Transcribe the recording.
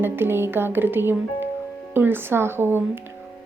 ഏകാഗ്രതയും ഉത്സാഹവും.